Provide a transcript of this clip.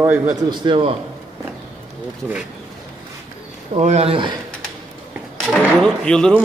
Vay Metin Usta'ya bak. Otur. O yani. Yıldırım.